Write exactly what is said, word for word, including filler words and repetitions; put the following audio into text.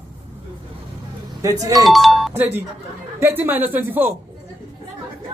thirty-eight. Ready. thirty minus twenty-four.